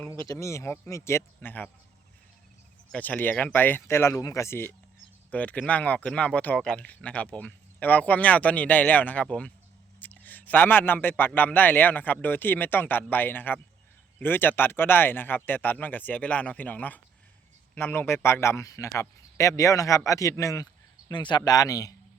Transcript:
หลุมก็จะมี6มี7นะครับ ก็เฉลี่ยกันไปแต่ละหลุมก็สิ เกิดขึ้นมางอกขึ้นมาบ่เทอกันนะครับผมแต่ว่าความยาวตอนนี้ได้แล้วนะครับผม สามารถนำไปปักดำได้แล้วนะครับ โดยที่ไม่ต้องตัดใบนะครับ หรือจะตัดก็ได้นะครับ แต่ตัดมันก็เสียเวลาเนาะพี่น้องเนาะ นำลงไปปักดำนะครับแป๊บเดียวนะครับ อาทิตย์หนึ่งหนึ่งสัปดาห์นี่